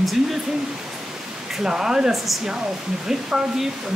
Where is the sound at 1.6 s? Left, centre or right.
Centre.